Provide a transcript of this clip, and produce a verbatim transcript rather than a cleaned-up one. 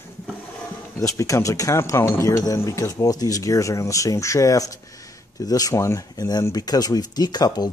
This becomes a compound gear then because both these gears are on the same shaft to this one, and then because we've decoupled